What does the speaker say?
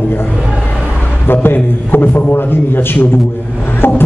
Va bene? Come formula chimica CO2.